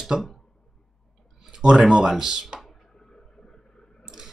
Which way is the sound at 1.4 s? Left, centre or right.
Centre.